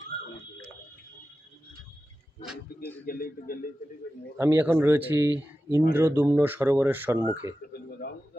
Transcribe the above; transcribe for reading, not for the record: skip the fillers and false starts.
আমি এখন রয়েছি ইন্দ্রদ্যুম্ন সরোবরের সম্মুখে।